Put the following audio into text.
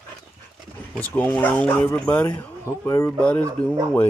What's going on, everybody? Hope everybody's doing well.